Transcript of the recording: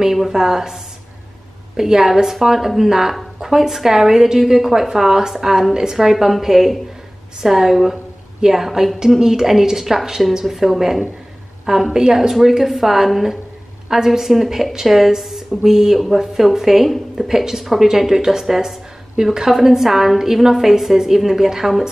Me reverse. But yeah, it was fine other than that. Quite scary, they do go quite fast and it's very bumpy. So yeah, I didn't need any distractions with filming. But yeah, it was really good fun. As you would have seen the pictures, we were filthy. The pictures probably don't do it justice. We were covered in sand, even our faces, even though we had helmets.